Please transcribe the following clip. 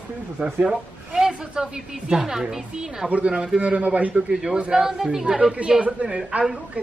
O sea, sí hago. Eso, Sofi, piscina, Ya, pero- piscina. Afortunadamente no eres más bajito que yo, o sea, Busca dónde fijar el yo creo que sí pie. vas a tener algo que